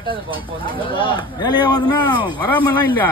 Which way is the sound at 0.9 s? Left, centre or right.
Centre.